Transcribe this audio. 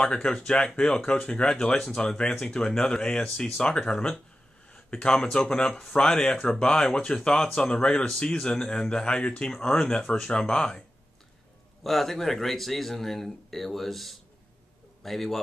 Soccer coach Jack Peelle. Coach, congratulations on advancing to another ASC soccer tournament. The Comets open up Friday after a bye. What's your thoughts on the regular season and how your team earned that first round bye? Well, I think we had a great season, and it was maybe what